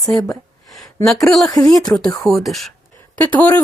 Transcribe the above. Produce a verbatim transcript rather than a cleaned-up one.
Себе. На крилах вітру ти ходиш, ти творив.